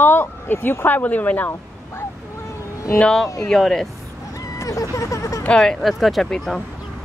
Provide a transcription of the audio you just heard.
If you cry, we're leaving right now. No llores. All right, let's go, Chapito.